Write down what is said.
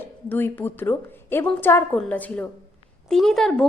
দুই পুত্র এবং চার কন্যা ছিল। তিনি তার